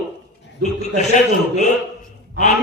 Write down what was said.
दुःख कशाचं होतं? आम्ही.